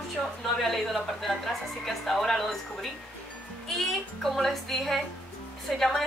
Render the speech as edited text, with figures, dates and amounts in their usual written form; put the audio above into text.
No había leído la parte de atrás, así que hasta ahora lo descubrí. Y como les dije, se llama